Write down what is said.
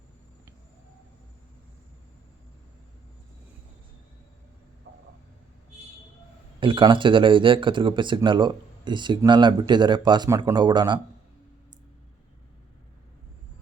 ಇಲ್ಲಿ ಕಾಣಿಸ್ತಿದೆಯಲ್ಲ, ಇದೇ ಕತ್ರಿಗುಪ್ಪೆ ಸಿಗ್ನಲ್ಲು. ಈ ಸಿಗ್ನಲ್ನ ಬಿಟ್ಟಿದ್ದಾರೆ, ಪಾಸ್ ಮಾಡ್ಕೊಂಡು ಹೋಗ್ಬಿಡೋಣ.